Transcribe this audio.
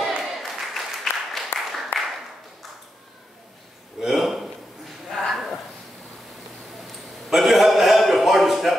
Well, but you have to have your heart established.